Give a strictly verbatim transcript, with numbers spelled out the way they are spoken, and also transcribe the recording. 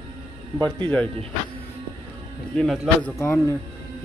बढ़ती जाएगी। इसलिए नज़ला ज़ुकाम में।